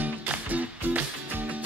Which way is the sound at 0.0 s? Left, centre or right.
Right.